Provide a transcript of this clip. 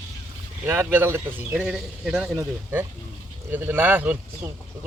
বিরাট বেজাল দেখতেছি। এটা এটা এনে দিবে। হ্যাঁ, এটা দিলে না রুন।